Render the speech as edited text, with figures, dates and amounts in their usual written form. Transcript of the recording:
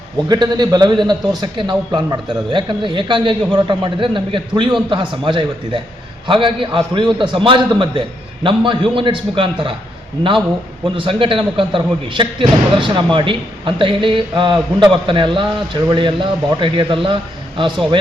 ಒಗ್ಗಟ್ಟಿನಲ್ಲಿ ಬಲವಿದನ್ನು ತೋರ್ಸೋಕ್ಕೆ ನಾವು ಪ್ಲಾನ್ ಮಾಡ್ತಾ ಇರೋದು. ಯಾಕಂದರೆ ಏಕಾಂಗಿಯಾಗಿ ಹೋರಾಟ ಮಾಡಿದರೆ ನಮಗೆ ತುಳಿಯುವಂತಹ ಸಮಾಜ ಇವತ್ತಿದೆ. ಹಾಗಾಗಿ ಆ ತುಳಿಯುವಂಥ ಸಮಾಜದ ಮಧ್ಯೆ ನಮ್ಮ ಹ್ಯೂಮನ್ ರೈಟ್ಸ್ ಮುಖಾಂತರ ನಾವು ಒಂದು ಸಂಘಟನೆ ಮುಖಾಂತರ ಹೋಗಿ ಶಕ್ತಿಯನ್ನು ಪ್ರದರ್ಶನ ಮಾಡಿ ಅಂತ ಹೇಳಿ, ಗುಂಡವರ್ತನೆ ಅಲ್ಲ, ಚಳವಳಿ ಅಲ್ಲ, ಬಾವುಟ ಹಿಡಿಯೋದಲ್ಲ, ಸೊ.